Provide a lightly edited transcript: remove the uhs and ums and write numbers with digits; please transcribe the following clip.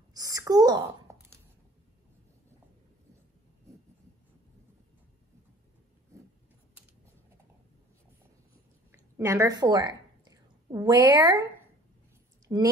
School. Number 4, where